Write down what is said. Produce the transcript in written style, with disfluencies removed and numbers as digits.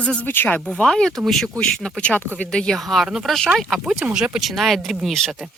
Зазвичай буває, тому що кущ на початку віддає гарно врожай, а потім уже починає дрібнішати.